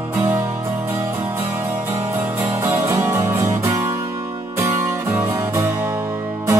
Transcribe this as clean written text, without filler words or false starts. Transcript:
(no speech)